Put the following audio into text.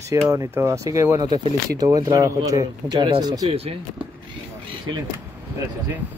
Y todo. Así que bueno, te felicito, buen trabajo, che. Muchas gracias a ustedes, ¿eh? Excelente. Gracias, ¿eh?